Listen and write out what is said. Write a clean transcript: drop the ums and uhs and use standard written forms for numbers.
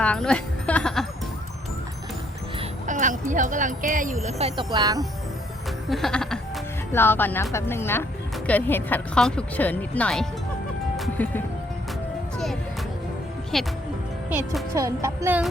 รางด้วย ข้างหลังพี่เขากำลังแก้อยู่รถไฟตกราง รอก่อนนะแป๊บหนึ่งนะ เกิดเหตุขัดข้องฉุกเฉินนิดหน่อย เหตุฉุกเฉินแป๊บหนึ่ง